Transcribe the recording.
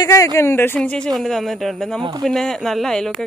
ഒക്കെ ഉണ്ട്, ഷിനി ചേച്ചി കൊണ്ട് തന്നിട്ടുണ്ട്. നമുക്ക് പിന്നെ നല്ല അയൽവക്ക.